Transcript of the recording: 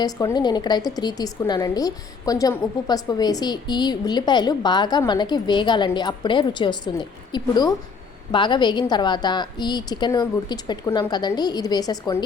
వేసుకోండి. నేను ఇక్కడైతే 3 తీసుకున్నానండి. కొంచెం ఉప్పు పసుపు వేసి ఈ ఉల్లిపాయలు బాగా మనకి వేగాలండి, అప్పుడే రుచి వస్తుంది. ఇప్పుడు బాగా వేగిన తర్వాత ఈ చికెన్ ఉడికించి పెట్టుకున్నాం కదండి, ఇది వేసేసుకోండి.